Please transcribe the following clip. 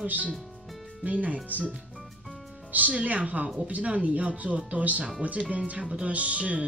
是美乃滋，适量哈，我不知道你要做多少，我这边差不多是。